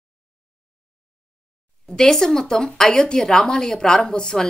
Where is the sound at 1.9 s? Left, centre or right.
Centre.